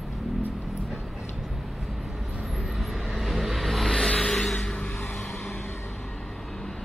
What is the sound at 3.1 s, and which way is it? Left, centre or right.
Vehicle, centre.